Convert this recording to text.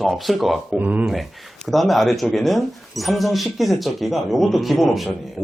없을 것 같고, 네. 그 다음에 아래쪽에는 삼성 식기세척기가 요것도 기본 옵션이에요.